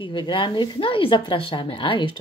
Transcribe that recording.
Wygranych, no i zapraszamy. A jeszcze